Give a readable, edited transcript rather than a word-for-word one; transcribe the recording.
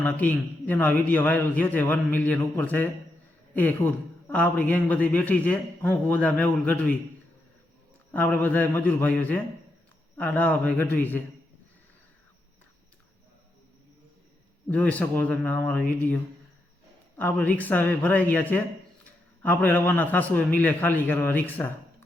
King, જેનો આ video viral થયો છે, 1 મિલિયન ઉપર છે એ ખુદ. આ આપણી ગેંગ બધી બેઠી છે. હું ખુદ, આ મેહુલ ગઢવી, આપણે બધા મજૂર ભાઈઓ છે. આ ડાવાભાઈ ગઢવી છે. જોઈ શકો તમે અમારો વિડીયો. આપણે રિક્ષા હવે ભરાઈ ગયા છે. આપણે રવાના થાશું હવે મિલે ખાલી કરવા રિક્ષા.